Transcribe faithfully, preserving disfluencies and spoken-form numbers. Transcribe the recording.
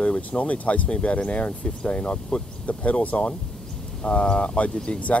Which normally takes me about an hour and fifteen. I put the pedals on. Uh, I did the exact